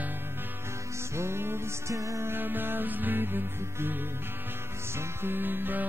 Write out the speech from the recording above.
So this time I was leaving for good. Something brought.